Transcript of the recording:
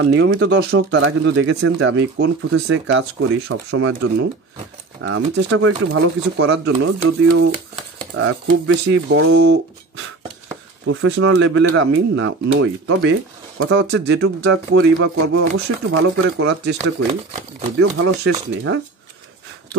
নিয়মিত দর্শক তারা কিন্তু দেখেছেন যে আমি কোন প্রসেসে কাজ করি সব সময়ের জন্য। আমি চেষ্টা করি একটু ভালো কিছু করার জন্য, যদিও খুব বেশি বড় প্রফেশনাল লেভেলের আমি না নই, তবে কথা হচ্ছে যেটুক যা করি বা করবো অবশ্যই একটু ভালো করে করার চেষ্টা করি, যদিও ভালো শেষ নেই। হ্যাঁ, তো।